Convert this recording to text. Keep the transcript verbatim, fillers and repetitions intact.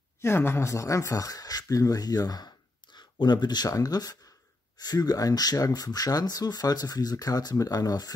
Ja, machen wir es doch einfach. Spielen wir hier unerbittlicher Angriff. Füge einen Schergen fünf Schaden zu, falls du für diese Karte mit einer